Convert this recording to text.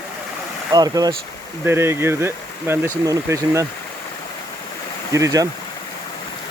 Arkadaş dereye girdi. Ben de şimdi onun peşinden gireceğim.